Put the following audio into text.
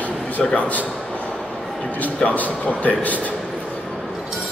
In diesem ganzen Kontext.